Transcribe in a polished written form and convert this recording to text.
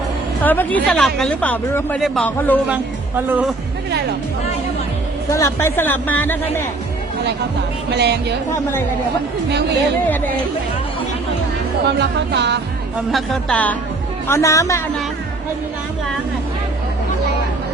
เออเมื่อกี้สลับกันหรือเปล่าไม่รู้ไม่ได้บอกเขารู้มั้งเขารู้ ไม่เป็นไรหรอก สลับไปสลับมานะคะแม่ อะไรเข้าตาแมลงเยอะ ทำอะไรกันเนี่ย แมงวี เดี๋ยวนี่กันเอง ความรักเข้าตา ความรักเข้าตา เอาน้ำไหมเอาน้ำให้มีน้ำล้างอ่ะ